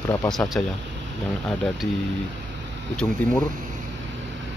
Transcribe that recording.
Berapa saja ya yang ada di ujung timur.